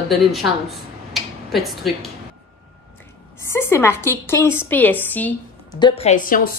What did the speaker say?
Donner une chance. Petit truc. Si c'est marqué 15 PSI de pression.